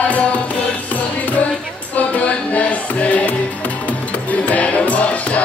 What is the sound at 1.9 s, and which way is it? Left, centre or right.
Music, left.